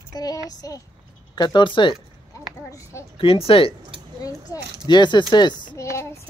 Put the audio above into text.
13. 14. 14. 15. 15. 16. 16.